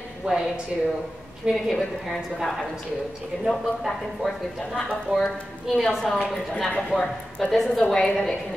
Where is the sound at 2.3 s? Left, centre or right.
Centre.